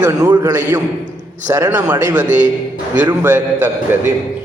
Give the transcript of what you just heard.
நூல்களையும் சரணமடைவதே விரும்பத்தக்கது.